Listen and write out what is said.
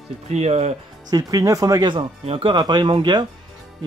C'est le prix neuf au magasin. Et encore, à Paris Manga,